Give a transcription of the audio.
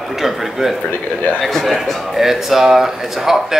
We're doing pretty good. Pretty good, yeah. Excellent. It's a hot day.